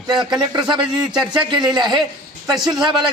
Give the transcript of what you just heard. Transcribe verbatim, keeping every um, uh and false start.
Collector साहेबांची चर्चा केलेली आहे. तहसील साहेबाला.